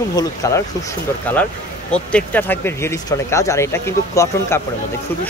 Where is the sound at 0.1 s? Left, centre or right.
Centre.